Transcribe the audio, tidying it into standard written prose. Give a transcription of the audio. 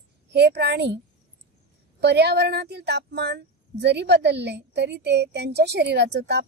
हे प्राणी पर्यावरणातील तापमान जरी बदलले तरी ते त्यांच्या शरीराचं तापमान.